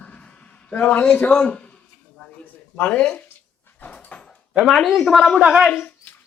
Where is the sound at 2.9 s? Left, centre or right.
Left.